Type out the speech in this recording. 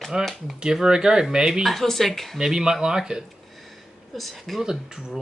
All right, give her a go. Maybe I feel sick. Maybe you might like it. I feel sick. Look at all the